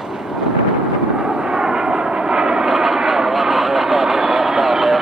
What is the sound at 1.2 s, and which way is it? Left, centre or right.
Vehicle, right.